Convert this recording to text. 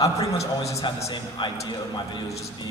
I pretty much always just had the same idea of my videos just being.